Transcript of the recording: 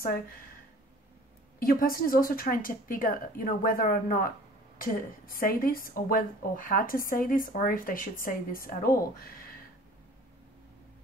So your person is also trying to figure, you know, whether or not to say this or whether or how to say this, or if they should say this at all.